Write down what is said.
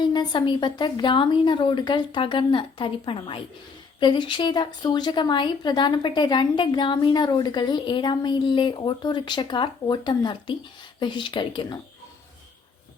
സമീപത്ത് ഗ്രാമീണ റോഡുകൾ തകർന്ന് തരിപ്പണമായി. പ്രതിഷേധ സൂചകമായി പ്രധാനപ്പെട്ട രണ്ട് ഗ്രാമീണ റോഡുകളിൽ 7-ാം മൈലിലെ ഓട്ടോറിക്ഷക്കാർ ഓട്ടം നിർത്തി ബഹിഷ്കരിക്കുന്നു.